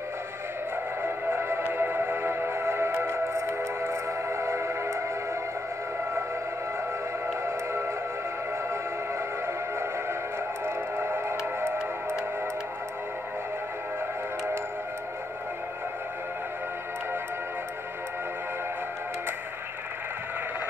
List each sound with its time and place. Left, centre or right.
1.0 s music: right
7.4 s music: right
9.5 s music: right